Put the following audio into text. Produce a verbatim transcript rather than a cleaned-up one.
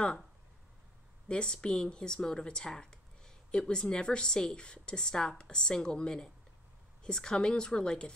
On. This being his mode of attack, it was never safe to stop a single minute. His comings were like a.